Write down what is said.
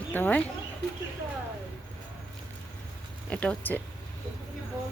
হয়। এটা হচ্ছে।